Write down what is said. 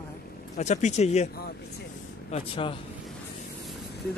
अच्छा पीछे ही है। हाँ पीछे। अच्छा।